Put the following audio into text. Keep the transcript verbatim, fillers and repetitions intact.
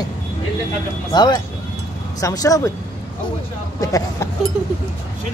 اللي قبل باوع سام شربت. أول شهر.